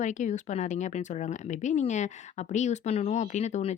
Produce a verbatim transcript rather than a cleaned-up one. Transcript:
வரைக்கும் யூஸ் பண்ணாதீங்க அப்படின்னு சொல்கிறாங்க. மேபி நீங்கள் அப்படியே யூஸ் பண்ணணும் அப்படின்னு தோணுச்சு.